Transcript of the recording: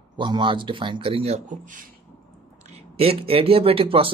वो हम आज डिफाइन करेंगे आपको। एक एडियाबैटिक प्रोसेस।